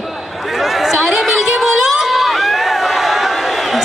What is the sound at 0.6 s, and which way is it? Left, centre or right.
Chatter, centre.